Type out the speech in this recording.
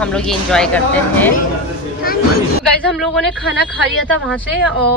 हम लोग ये एंजॉय करते हैं। गाइस हम लोगों ने खाना खा लिया था वहाँ से।